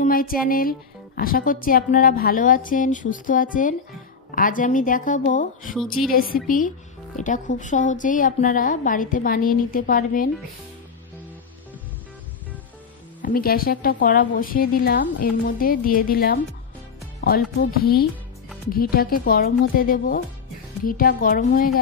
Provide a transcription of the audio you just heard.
My channel. আশা করছি আপনারা ভালো আছেন, সুস্থ আছেন। আজ আমি দেখাবো সুজি রেসিপি। এটা খুব সহজেই আপনারা বাড়িতে বানিয়ে নিতে পারবেন। আমি গ্যাসে একটা কড়া বসিয়ে দিলাম, এর মধ্যে দিয়ে দিলাম অল্প ঘি। ঘিটাকে গরম হতে দেব। ঘিটা গরম হয়ে গেলে।